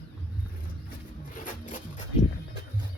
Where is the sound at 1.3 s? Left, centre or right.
Left.